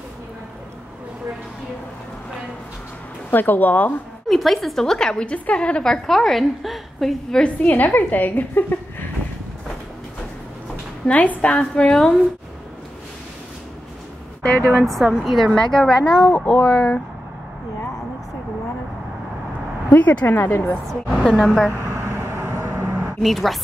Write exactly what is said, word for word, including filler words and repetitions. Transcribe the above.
Like a wall. Many places to look at. We just got out of our car and we were seeing everything. Nice bathroom. They're doing some either mega reno or... Yeah, it looks like a lot of... We could turn that into a suite. The number. You need rust.